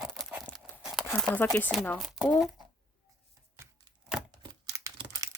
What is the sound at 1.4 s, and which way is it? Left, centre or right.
Speech, left.